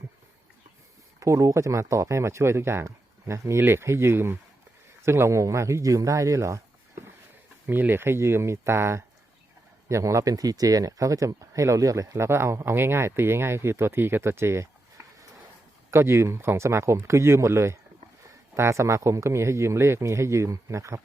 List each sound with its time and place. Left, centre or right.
1.2 s speech: right
7.7 s speech: right
12.1 s speech: right